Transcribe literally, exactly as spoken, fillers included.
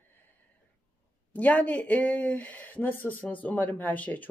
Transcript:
Yani e, nasılsınız? Umarım her şey çok